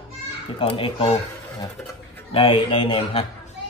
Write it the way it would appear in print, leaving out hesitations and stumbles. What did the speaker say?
Cái con Echo đây đây anh em ha.